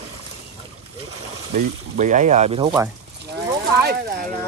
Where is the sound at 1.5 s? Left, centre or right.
Centre.